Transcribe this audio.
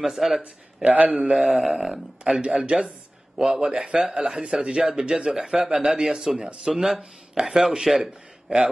مسألة الجز والإحفاء، الأحاديث التي جاءت بالجز والإحفاء بأن هذه السنة، السنة إحفاء الشارب.